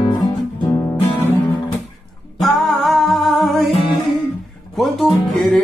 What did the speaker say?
Ai, quanto querer.